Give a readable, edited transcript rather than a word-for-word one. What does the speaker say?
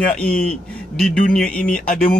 Di dunia ini ada.